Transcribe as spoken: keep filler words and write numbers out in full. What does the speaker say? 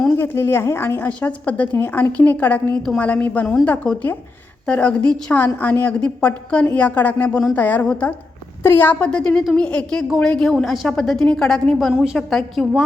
घेतलेली आहे आणि अशाच पद्धतीने आणखीन एक कडाकणी तुम्हाला मी बनवून दाखवते. तर अगदी छान आणि अगदी पटकन या कडाकण्या बनवून तयार होतात. तर या पद्धतीने तुम्ही एक एक गोळे घेऊन अशा पद्धतीने कडाकणी बनवू शकता किंवा.